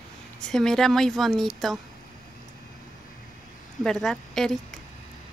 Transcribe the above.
Se mira muy bonito, ¿verdad, Eric?